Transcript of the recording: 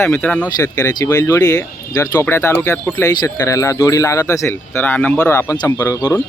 मित्रांनो, शेतकऱ्याची बैलजोडी आहे. जर चोपड्या तालुक्यात कुठल्याही शेतकऱ्याला जोडी लागत असेल तर हा नंबरवर आपण संपर्क करून.